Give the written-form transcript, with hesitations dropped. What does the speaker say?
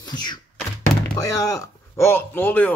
Aya. Oh, ne oluyor?